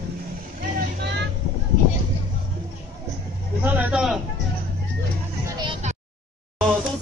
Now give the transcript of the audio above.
午餐来到了。哦，都。